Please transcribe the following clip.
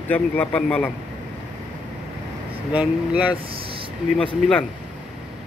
Jam 8 malam. 19.59.